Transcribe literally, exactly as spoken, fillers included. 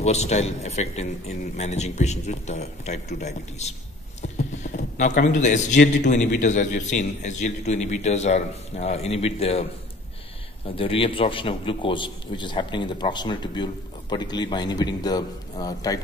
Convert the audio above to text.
Versatile effect in, in managing patients with uh, type two diabetes. Now coming to the S G L T two inhibitors, as we have seen, S G L T two inhibitors are uh, inhibit the, uh, the reabsorption of glucose, which is happening in the proximal tubule, particularly by inhibiting the uh, type